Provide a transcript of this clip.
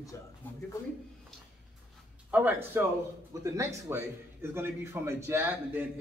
Good job. Come over here for me. All right, so with the next way, it's going to be from a jab and then